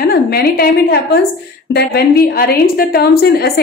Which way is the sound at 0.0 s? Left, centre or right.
Left.